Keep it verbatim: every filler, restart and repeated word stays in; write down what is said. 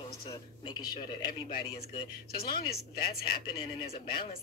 To making sure that everybody is good. So as long as that's happening and there's a balance.